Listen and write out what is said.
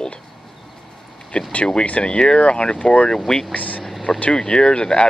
52 weeks in a year, 140 weeks for 2 years, and add